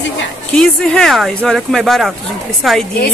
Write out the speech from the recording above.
R$15. Olha como é barato, gente. Saidinha.